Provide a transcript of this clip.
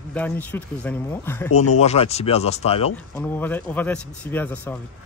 Да, не шутка за него. Он уважать себя заставил. Он уважать себя заставил.